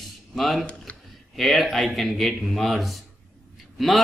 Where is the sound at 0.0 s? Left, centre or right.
Centre.